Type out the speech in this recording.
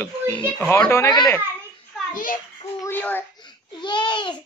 Hot होने के लिए? ये कूल, ये।